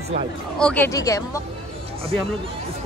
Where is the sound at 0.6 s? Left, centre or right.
Centre.